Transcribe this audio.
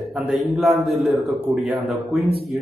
அந்த இங்கிலாந்தில் இருக்கக்கூடிய அந்த குயின்ஸ்